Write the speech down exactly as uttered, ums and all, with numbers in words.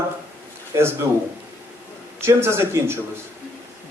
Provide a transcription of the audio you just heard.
С Б У. Чим це закінчилось?